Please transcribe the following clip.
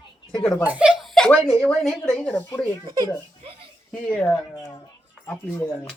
इकडे बघा वहिनी, वहिनी, इकडे इकडे पुढे येते पुढे. ही आपली.